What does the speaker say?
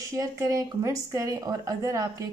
Share करें, comments करें और अगर आपके।